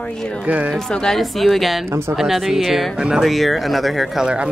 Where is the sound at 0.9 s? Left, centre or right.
Centre.